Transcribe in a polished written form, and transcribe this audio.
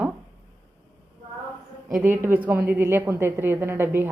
ಇದು ಹಿಟ್ಟು ಬಿಸ್ಕೊಂಬಂದಿದ್ದು ಇಲ್ಲೇ ಕುಂತೈತ್ರಿ. ಇದನ್ನು ಡಬ್ಬಿ.